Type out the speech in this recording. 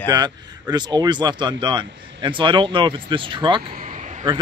That are just always left undone. And so I don't know if it's this truck or if